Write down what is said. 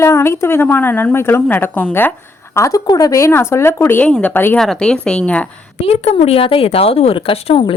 அனைத்து விதமான நன்மைகளும் நடக்குங்க. அது கூடவே நான் சொல்லக்கூடிய இந்த பரிகாரத்தையும் செய்யுங்க. தீர்க்க முடியாத ஏதாவது ஒரு கஷ்டம் உங்களுக்கு.